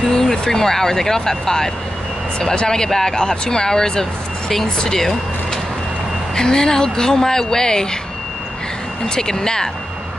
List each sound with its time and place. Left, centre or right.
0.0 s speech: centre
9.1 s speech: centre